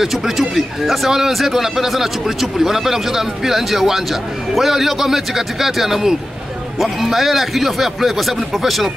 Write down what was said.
Chupli chupli. Sasa wale wenzetu wanapenda sana chupli chupli, wanapenda kucheza mpira nje ya uwanja. Kwa hiyo iliyoko mechi katikati ya Namungo, Mayele akijua fair play kwa sababu ni professional.